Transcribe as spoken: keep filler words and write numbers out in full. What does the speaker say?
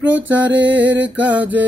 প্রচারের কাজে।